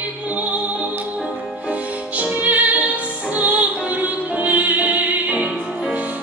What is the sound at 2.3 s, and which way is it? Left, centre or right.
Music, right.